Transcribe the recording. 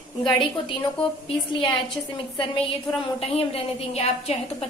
गड़ी को तीनों को पीस लिया है अच्छे से मिक्सर में। ये थोड़ा मोटा ही हम रहने देंगे, आप चाहे तो।